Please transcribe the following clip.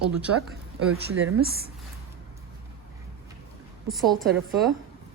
Olacak ölçülerimiz. Bu sol tarafı.